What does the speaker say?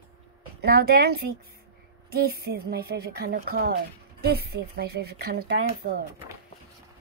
Now that I'm 6, this is my favorite kind of car. This is my favorite kind of dinosaur.